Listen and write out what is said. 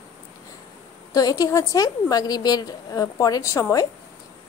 তো এটি হচ্ছে মাগরিবের পরের সময়।